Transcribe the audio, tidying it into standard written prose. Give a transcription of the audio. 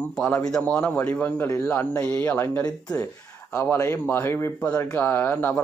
பலவிதமான வடிவங்களில் அன்னையை அலங்கரித்து அவளை மகிழ்விப்பதற்காக.